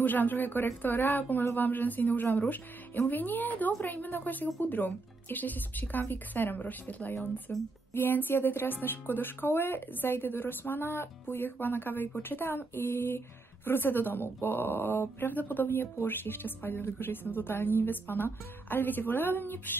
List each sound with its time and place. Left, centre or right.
0.0 s speech: left